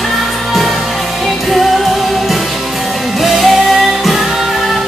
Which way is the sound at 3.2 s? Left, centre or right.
Centre.